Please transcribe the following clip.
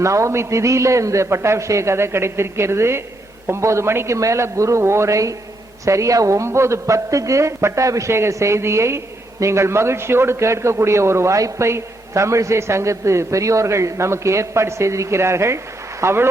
நவமி திதியில இந்த பட்டாபிஷேக கதை கிடைத்திருக்கிறது. 9 மணிக்கு மேல குரு ஓரை, சரியா 9:10க்கு பட்டாபிஷேக செய்தியை நீங்கள் மகிழ்ச்சியோடு கேட்கக்கூடிய ஒரு வாய்ப்பை தமிழிசை சங்கத்து பெரியோர்கள் நமக்கு ஏற்பாடு செய்திருக்கிறார்கள். அவ்வளவு.